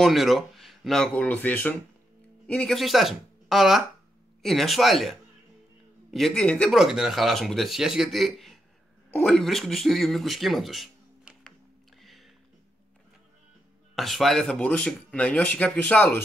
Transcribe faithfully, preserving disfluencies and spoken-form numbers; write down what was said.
Όνειρο να ακολουθήσουν, είναι και αυτή η στάση. Αλλά είναι ασφάλεια. Γιατί δεν πρόκειται να χαλάσουν ποτέ τη σχέση, γιατί όλοι βρίσκονται στο ίδιο μήκος κύματος. Ασφάλεια θα μπορούσε να νιώσει κάποιος άλλος.